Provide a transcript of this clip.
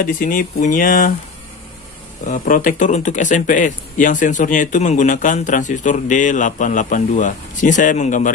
Di sini punya protektor untuk SMPS yang sensornya itu menggunakan transistor D882. Sini saya menggambar.